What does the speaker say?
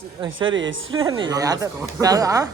ಸರಿ, ಹೆಸರೇನು?